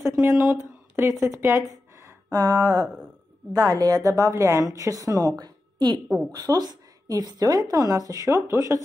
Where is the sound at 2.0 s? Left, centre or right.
Right.